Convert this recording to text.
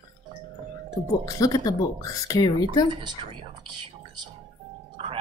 The books. Look at the books. Can you read them? History of Cubism.